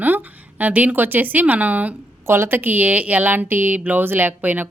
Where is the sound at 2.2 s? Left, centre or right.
Right.